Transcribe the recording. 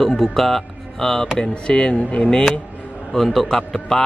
Untuk buka bensin ini untuk kap depan.